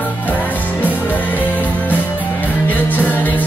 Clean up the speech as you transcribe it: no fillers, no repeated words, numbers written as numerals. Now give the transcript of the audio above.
Passing lane. You're turning.